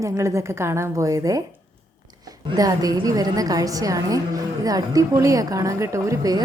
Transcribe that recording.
ഞങ്ങളിതൊക്കെ കാണാൻ പോയതേ. ഇതാ ദേവി വരുന്ന കാഴ്ചയാണേ. ഇത് അടിപൊളിയാണ് കാണാൻ കേട്ടോ. ഒരു വേറെ.